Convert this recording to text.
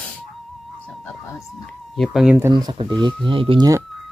Sok apaosna. Ya panginten sakedik nya, Ibu nya.